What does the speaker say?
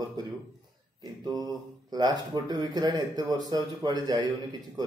କରିବୁ। କିନ୍ତୁ ଲାଷ୍ଟ ଗୋଟେ ୱିକ୍ ହେଲାଣି ଏତେ ବର୍ଷା ହେଉଛି, କୁଆଡ଼େ ଯାଇ ହେଉନି, କିଛି।